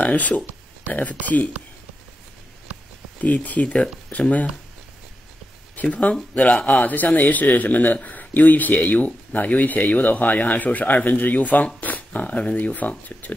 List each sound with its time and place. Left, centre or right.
0.0 s a man's voice: left
3.2 s speech: left
5.8 s a man's voice: left